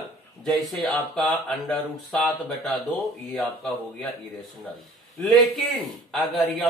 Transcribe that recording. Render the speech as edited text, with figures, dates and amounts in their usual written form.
जैसे आपका under root 7/2, ये आपका हो गया इरेशनल। लेकिन अगर यह